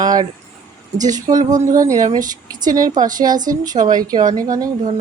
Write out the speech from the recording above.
আর যে সকল বন্ধুরা নিরামিষ কিচেনের পাশে আছেন সবাইকে অনেক অনেক ধন্যবাদ।